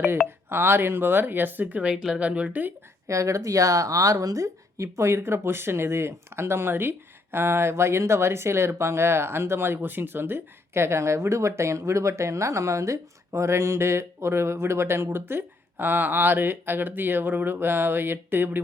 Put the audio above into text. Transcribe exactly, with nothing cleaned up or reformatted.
R என்பவர் எஸ்ஸுக்கு ரைட்டில் இருக்காருன்னு சொல்லிட்டு, அதுக்கடுத்து ஆர் வந்து இப்போ இருக்கிற பொசிஷன் எது, அந்த மாதிரி வ எந்த வரிசையில் இருப்பாங்க, அந்த மாதிரி கொஷின்ஸ் வந்து கேட்குறாங்க. விடுபட்ட எண், விடுபட்ட எண்ணா நம்ம வந்து ஒரு ரெண்டு ஒரு விடுபட்ட எண் கொடுத்து ஆறு, அதுக்கடுத்து ஒரு விடு எட்டு இப்படி.